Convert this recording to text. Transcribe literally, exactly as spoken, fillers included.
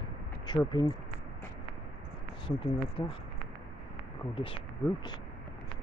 Chirping, something like that. Go this route.